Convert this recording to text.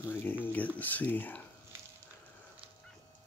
I can get to see.